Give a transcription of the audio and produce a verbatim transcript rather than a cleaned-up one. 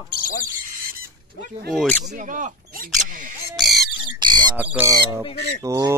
Wush. Cakep. Tuh.